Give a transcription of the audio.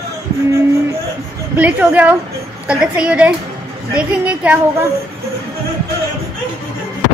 Glitch हो गया हो, कल तक सही हो जाए, देखेंगे क्या होगा।